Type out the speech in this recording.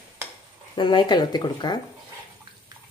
നന്നായി കലർത്തി കൊടുക്കുക.